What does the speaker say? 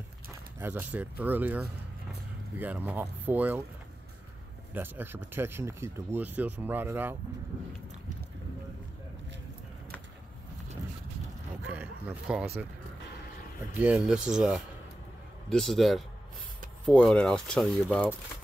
As I said earlier, we got them all foiled. That's extra protection to keep the wood sills from rotted out. Okay, I'm gonna pause it. Again, this is that foil that I was telling you about.